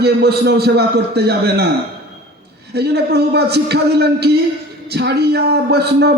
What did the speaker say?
যে বৈষ্ণব সেবা করতে যাবে না। এই জন্য প্রভুপাদ শিক্ষা দিলেন কি, ছাড়িয়া বৈষ্ণব।